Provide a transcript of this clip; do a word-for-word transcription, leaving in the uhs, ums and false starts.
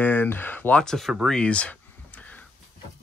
And lots of Febreze.